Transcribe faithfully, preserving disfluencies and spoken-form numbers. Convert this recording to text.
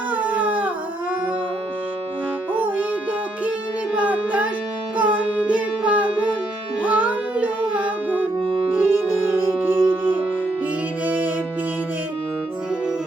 ওই দক্ষিণ বাতাস গন্ধে পাগল ভাঙলো আগুন ঘিরে ঘিরে ফিরে ফিরে।